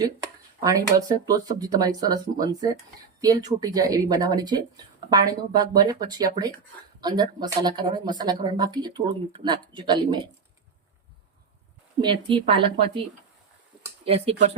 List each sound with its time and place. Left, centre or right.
0.6 s speech: centre
11.9 s speech: centre
14.0 s speech: right